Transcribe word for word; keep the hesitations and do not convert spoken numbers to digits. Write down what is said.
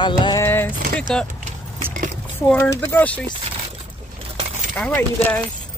My last pickup for the groceries. All right, you guys.